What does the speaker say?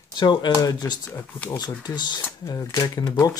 So just I put also this back in the box.